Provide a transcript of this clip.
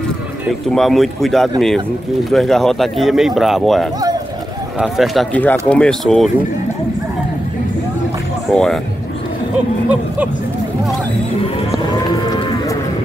Tem que tomar muito cuidado mesmo, que os dois garrotas aqui é meio brabo, olha. A festa aqui já começou, viu? Olha.